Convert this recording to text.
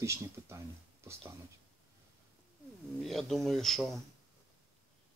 Питання постануть? Я думаю, що